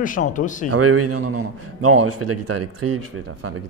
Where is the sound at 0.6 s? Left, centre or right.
Right.